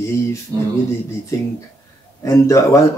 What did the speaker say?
Behave, the way they think. And